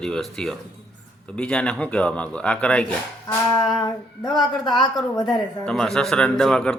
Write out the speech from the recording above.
દિવસ થયો. તો બીજાને શું કહેવા માંગો, આ કરાય કે? આ દવા કરતાં આ કરવું વધારે સારું. તમારા સસરાને દવા કરતા.